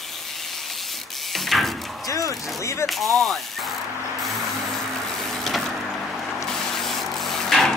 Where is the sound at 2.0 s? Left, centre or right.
Left.